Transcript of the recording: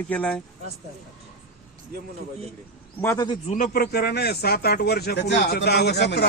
केलाय. मग आता ते जुनं प्रकरण आहे, 7-8 वर्षापूर्वीचं, 10 17.